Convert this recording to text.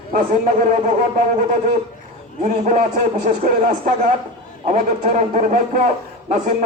নাসিরনগরের অবকাঠামোগত যে জিনিসগুলো আছে, বিশেষ করে রাস্তাঘাট, আমাদের চরম দুর্ভাগ্য। নাসির।